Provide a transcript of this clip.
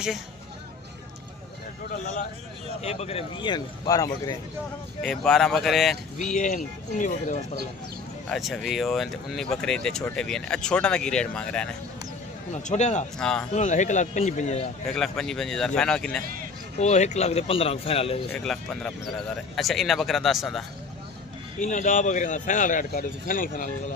Total लाला ये बकरे 20 हैं, 12 बकरे। ये 12 बकरे। 20 हैं, 19 बकरे पर। अच्छा, 20 हो ते 19 बकरे ते छोटे भी हैं। छोटा दा की रेट मांग रहे हैं? उन्हां छोटियां दा? हाँ। उन्हां दा 1,25,000। 1,25,500। फाइनल किन्ने? वो 1 लाख ते 15 फाइनल है। 1,15,000। अच्छा, इन्ना बकरा 10 दा? इन्हां 10 बकरे दा फाइनल रेट कर दो, फाइनल फाइनल।